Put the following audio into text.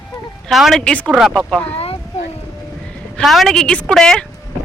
ஹவனுக்கு kiss குடுறா பாப்பா. ஹவனுக்கு kiss குடு.